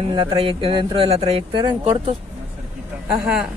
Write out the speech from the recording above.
Dentro de la trayectoria en cortos. Ajá.